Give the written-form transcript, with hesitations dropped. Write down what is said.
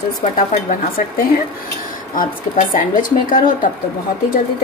फटाफट बना सकते हैं। और इसके पास सैंडविच मेकर हो तब तो बहुत ही जल्दी।